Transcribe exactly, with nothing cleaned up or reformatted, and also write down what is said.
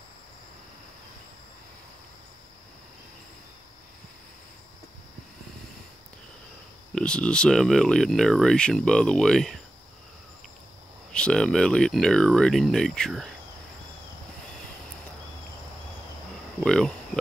This is a Sam Elliott narration, by the way. Sam Elliott narrating nature. Well,